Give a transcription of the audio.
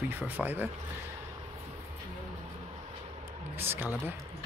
3 for a fiver. Excalibur.